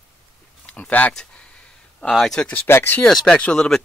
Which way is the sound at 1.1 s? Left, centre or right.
Left.